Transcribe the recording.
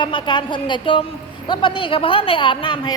รรมการเพิ่นก็จ่ม แล้วปานนี้ก็บ่ทันได้อาบน้ำให้